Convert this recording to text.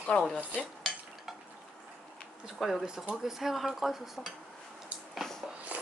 젓가락 어디 갔지? 내 젓가락 여기 있어. 거기 새가 하나 꺼 있었어.